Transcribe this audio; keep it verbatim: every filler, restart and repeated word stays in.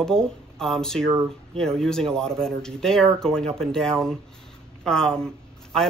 Um, so you're, you know, using a lot of energy there, going up and down. Um, I'm